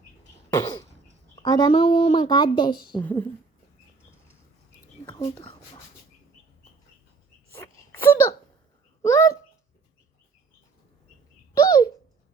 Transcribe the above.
Adama vurma kardeş. Yıkıldı. Suda. Lan. Dur.